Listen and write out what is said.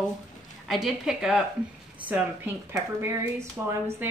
I did pick up some pink pepperberries while I was there.